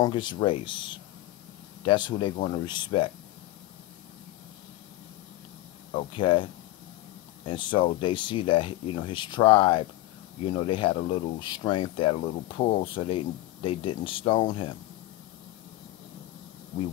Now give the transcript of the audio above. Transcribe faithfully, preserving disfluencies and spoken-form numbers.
Strongest race. That's who they're going to respect. Okay? And so they see that, you know, his tribe, you know, they had a little strength, they had a little pull, so they, they didn't stone him. We